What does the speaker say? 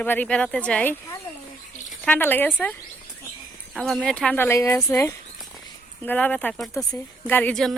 বাড়ি বেড়াতে যাই। ঠান্ডা লেগেছে আমার মেয়ে, ঠান্ডা লেগে গেছে, গলা ব্যথা করতেছে গাড়ির জন্য।